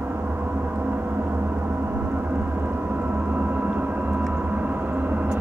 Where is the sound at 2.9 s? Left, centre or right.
Right.